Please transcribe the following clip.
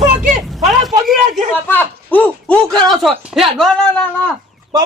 કે અરે પદુડા છે. બાપા, હું કરો છો? હે, ના ના ના ના.